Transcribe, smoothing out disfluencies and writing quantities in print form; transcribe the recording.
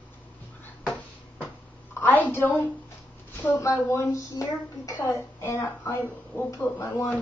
I don't put my 1 here because, and I will put my 1.